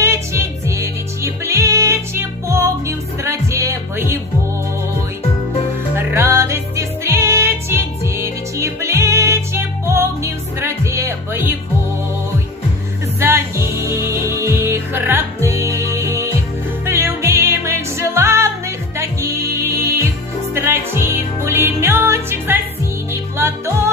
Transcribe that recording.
Девичьи плечи, помним в страде боевой. Радости встречи, девичьи плечи, помним в страде боевой. За них, родных, любимых, желанных таких, строчит пулеметчик за синий платочек.